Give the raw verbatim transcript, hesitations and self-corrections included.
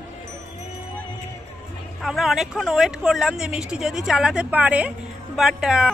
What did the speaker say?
আমরা অনেকক্ষণ ওয়েট করলাম যে মিষ্টি যদি চালাতে পারে, বাট।